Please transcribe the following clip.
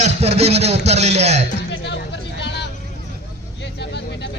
स्पर्धेमध्ये उतरलेले आहेत.